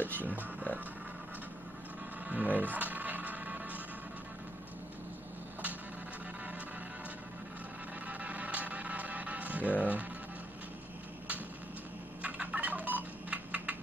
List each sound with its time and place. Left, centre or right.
0.2 s speech: right
2.2 s music: right
8.1 s music: right
12.2 s typing: right